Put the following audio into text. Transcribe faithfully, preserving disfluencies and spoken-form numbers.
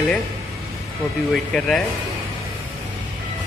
वो भी वेट कर रहा है।